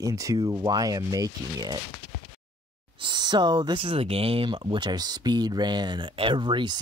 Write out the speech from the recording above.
into why I'm making it. So, this is a game which I speedran every